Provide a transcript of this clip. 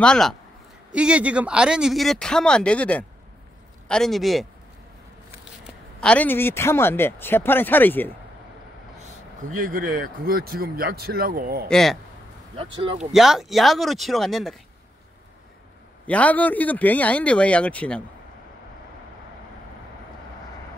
말라. 이게 지금 아랫잎이 이래 타면 안 되거든. 아랫잎이 이게 타면 안 돼. 새파란이 살아 있어야 돼. 그게 그래. 그거 지금 약 치려고. 예. 약 치려고. 약으로 치료가 안 된다. 약을, 이건 병이 아닌데 왜 약을 치냐고.